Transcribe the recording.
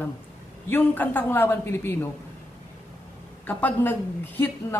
Yung kanta kong Laban Pilipino, kapag nag-hit ng